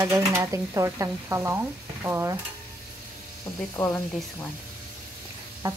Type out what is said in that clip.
Gagawin nating tortang talong or what do you call on this one? A